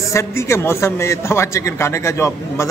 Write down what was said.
सर्दी के मौसम में ये तवा चिकन खाने का जो मज़ा।